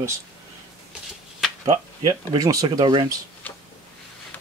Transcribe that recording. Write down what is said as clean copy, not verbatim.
But yeah, original circuit diagrams.